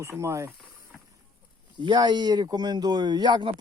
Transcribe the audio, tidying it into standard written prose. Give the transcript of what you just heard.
Має. Я її рекомендую як на.